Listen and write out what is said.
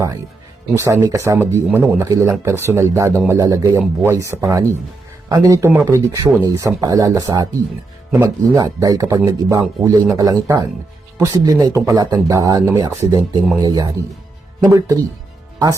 Kung saan may kasama di umano na kilalang personalidad ang malalagay ang buhay sa panganib. Ang ganitong mga prediksyon ay isang paalala sa atin na mag-ingat dahil kapag nag-iba ang kulay ng kalangitan, posible na itong palatandaan na may aksidenteng mangyayari. Number 3.